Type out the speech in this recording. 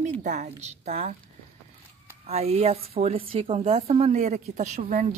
Umidade, tá? Aí as folhas ficam dessa maneira aqui, tá chovendo.